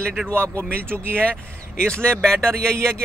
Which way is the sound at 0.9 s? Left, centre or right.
Left.